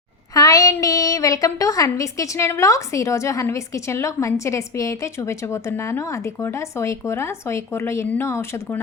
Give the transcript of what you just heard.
Hi అండి, welcome to Hanvi's kitchen and vlogs. ఈరోజు హన్వీస్ కిచెన్లో మంచి రెసిపీ అయితే చూపించబోతున్నాను. అది కూడా సోయకూర. సోయకూరలో ఎన్నో ఔషధ గుణాలు.